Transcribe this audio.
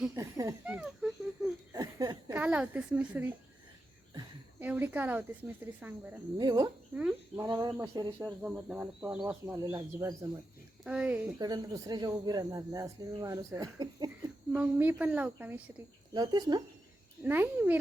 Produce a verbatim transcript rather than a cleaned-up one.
का लावतेस मिसरी एवढी? का लावतेस मिसरी, सांग बरं. मी हो? हं? मला बाई मशेरीश्वर जमत नाही. मला तोंड वास मारलेलं अजिबात जमत नाही. ओय. मी कडेला दुसऱ्याच्या उभी राहणार नाही, असली मी माणूस आहे. मग मी पण लावू का मिश्री? लावतेस ना? नाही, मी.